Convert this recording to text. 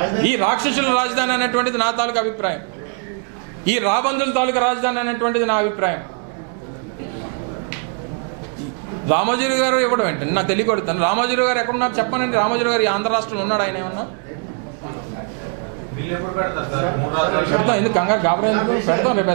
ఈ రాక్షసుల రాజధాని అనేటువంటిది నా తాలూకా అభిప్రాయం. ఈ రాబందుల తాలూకా రాజధాని అనేటువంటిది నా అభిప్రాయం. రామోజీరావు గారు ఇవ్వడం ఏంటండి, నాకు తెలియకూడదు. రామోజీరావు గారు ఎక్కడున్నారు చెప్పనండి. రామోజీరావు గారు ఈ ఆంధ్ర రాష్ట్రంలో ఉన్నాడు ఆయన ఏమన్నా? పెడతాం, ఎందుకు కంగారు గాబరా ఎందుకు, పెడతాం రేపు.